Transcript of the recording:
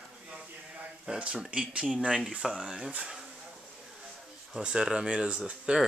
That's from 1895. Jose Ramirez III.